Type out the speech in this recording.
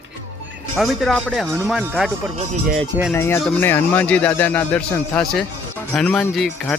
હવે મિત્રો, આપણે હનુમાન ઘાટ ઉપર પહોંચી ગયા છીએ અને અહીંયા તમને હનુમાનજી દાદાના દર્શન થશે. હનુમાનજી ઘાટ.